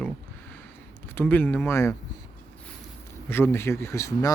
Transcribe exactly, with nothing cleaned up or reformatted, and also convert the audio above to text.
Автомобіль не має жодних якихось вм'ятин.